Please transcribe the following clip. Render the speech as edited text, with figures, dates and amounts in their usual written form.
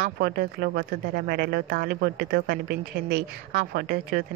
ఆ ఫొటోస్లో వసుధర మెడలో తాళిబొట్టుతో కనిపించింది. ఆ ఫొటోస్ చూసిన.